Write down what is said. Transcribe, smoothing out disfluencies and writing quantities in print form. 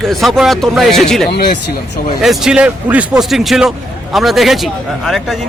Supporter তোমরা এসেছিলে? আমরা এসেছিলাম সবাই। এসছিলে, পুলিশ পোস্টিং ছিল, আমরা দেখেছি। আরেকটা জিনিস।